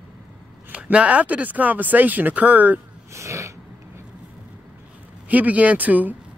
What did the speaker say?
Now, after this conversation occurred, he began to